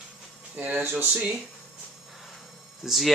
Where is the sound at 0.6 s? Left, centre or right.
Right.